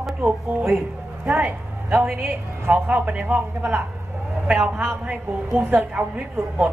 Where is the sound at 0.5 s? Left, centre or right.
Right.